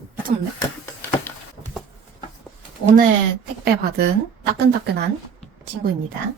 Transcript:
미쳤는데? 오늘 택배 받은 따끈따끈한 친구입니다.